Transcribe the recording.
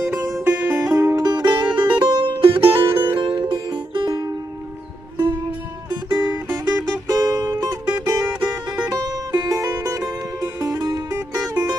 (no speech)